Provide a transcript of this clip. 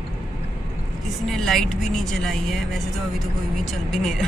किसी ने लाइट भी नहीं जलाई है, वैसे तो अभी तो कोई भी चल भी नहीं रहा।